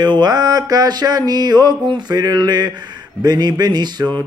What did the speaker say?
Wakashani Ogun Ferele, Beni Beniso.